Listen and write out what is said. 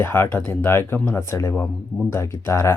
ಆಟದಿಂದ ಗಮನ ಸೆಳೆಯುವ ಮುಂದಾಗಿದ್ದಾರೆ.